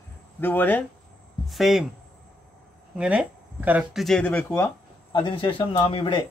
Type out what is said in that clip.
ഇതുപോലെ സെയിം ഇങ്ങനെ കറക്റ്റ് ചെയ്ത് വെക്കുക. അതിനുശേഷം നാം ഇവിടെ